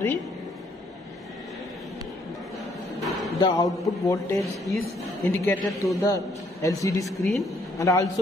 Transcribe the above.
The output voltage is indicated to the LCD screen, and also